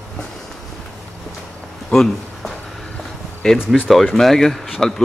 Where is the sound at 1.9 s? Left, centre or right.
Centre.